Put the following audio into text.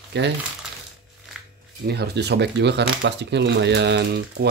Oke, ini harus disobek juga karena plastiknya lumayan kuat.